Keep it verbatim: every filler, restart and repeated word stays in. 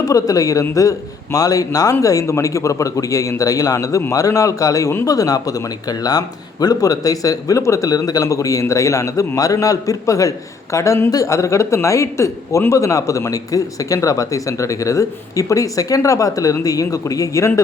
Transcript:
விழுப்புரத்தில் இருந்து மாலை நான்கு ஐந்து மணிக்கு புறப்படக்கூடிய இந்த ரயிலானது மறுநாள் காலை ஒன்பது நாற்பது மணிக்கெல்லாம் விழுப்புரத்தை செ விழுப்புரத்திலிருந்து கிளம்பக்கூடிய இந்த ரயிலானது மறுநாள் பிற்பகல் கடந்து அதற்கடுத்து நைட்டு ஒன்பது நாற்பது மணிக்கு செகந்திராபாத்தை சென்றடைகிறது. இப்படி செகந்திராபாத்திலிருந்து இயங்கக்கூடிய இரண்டு.